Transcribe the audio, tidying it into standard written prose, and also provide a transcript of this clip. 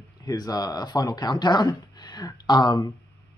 His Final Countdown.